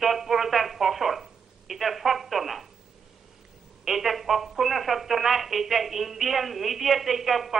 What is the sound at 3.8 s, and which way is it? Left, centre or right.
Speech, centre.